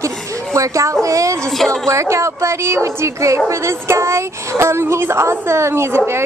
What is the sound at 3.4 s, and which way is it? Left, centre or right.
Speech, right.